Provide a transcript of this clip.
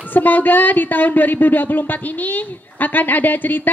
Semoga di tahun 2024 ini akan ada cerita.